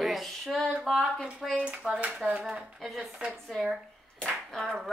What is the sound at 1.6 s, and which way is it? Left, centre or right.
Speech, right.